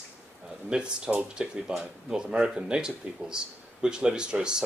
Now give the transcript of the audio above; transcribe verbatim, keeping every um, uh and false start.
uh, the myths told particularly by North American native peoples, which Lévi-Strauss